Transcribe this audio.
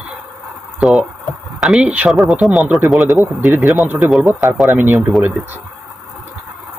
তো আমি সর্বপ্রথম মন্ত্রটি বলে দেবো, খুব ধীরে ধীরে মন্ত্রটি বলবো, তারপর আমি নিয়মটি বলে দিচ্ছি।